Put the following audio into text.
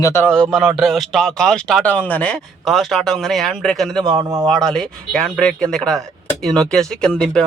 ఇంకా తర్వాత మనం కారు స్టార్ట్ అవ్వగానే హ్యాండ్ బ్రేక్ అనేది మనం వాడాలి. హ్యాండ్ బ్రేక్ కింద ఇక్కడ ఇది నొక్కేసి కింద దింపే.